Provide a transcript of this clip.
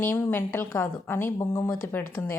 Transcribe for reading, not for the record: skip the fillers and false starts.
నేనేమి మెంటల్ కాదు అని బుంగమూతి పెడుతుంది.